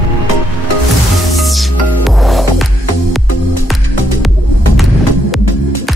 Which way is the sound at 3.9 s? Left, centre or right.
Left.